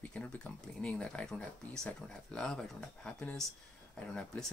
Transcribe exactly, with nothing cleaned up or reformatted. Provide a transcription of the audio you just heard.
We cannot be complaining that I don't have peace, I don't have love, I don't have happiness, I don't have bliss.